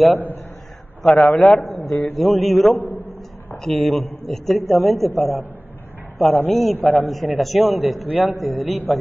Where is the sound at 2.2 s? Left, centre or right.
Centre.